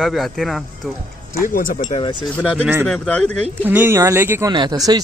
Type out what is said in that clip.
भी आते ना तो ये कौन सा पता है वैसे बनाते किस तरह बता के कहीं नहीं, यहाँ लेके कौन आया था? सही।